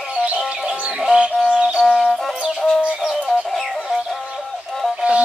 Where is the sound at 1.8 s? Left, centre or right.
Centre.